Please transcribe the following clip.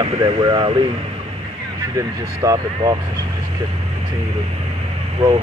After that, where Ali, she didn't just stop at boxing, she just kept continued to grow.